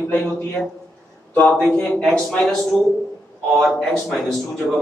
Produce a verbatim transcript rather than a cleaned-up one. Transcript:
Multiply होती है। तो आप देखें x minus two और x minus two जब हम।